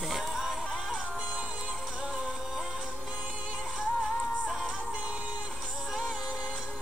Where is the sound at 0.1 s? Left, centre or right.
Centre.